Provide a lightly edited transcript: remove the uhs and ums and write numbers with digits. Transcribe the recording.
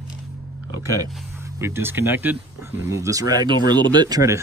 Okay, we've disconnected. I'm gonna move this rag over a little bit, try to